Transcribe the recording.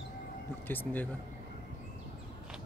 Нүктесіндегі.